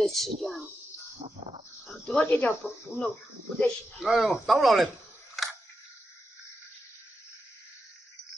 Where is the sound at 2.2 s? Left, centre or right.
Left.